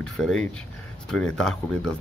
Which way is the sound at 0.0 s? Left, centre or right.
Centre.